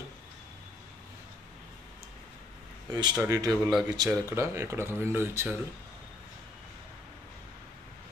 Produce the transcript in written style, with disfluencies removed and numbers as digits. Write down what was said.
Study table లాగా ఇచ్చారు. ఇక్కడ ఒక విండో ఇచ్చారు.